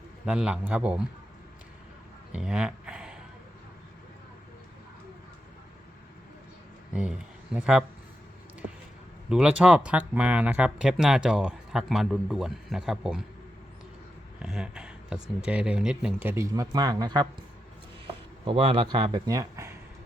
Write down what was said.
ด้านหลังครับผม นี่ฮะ นี่นะครับ ดูแล้วชอบทักมานะครับ แคปหน้าจอทักมาด่วนๆนะครับผม นะฮะตัดสินใจเร็วนิดหนึ่งจะดีมากๆนะครับ เพราะว่าราคาแบบเนี้ย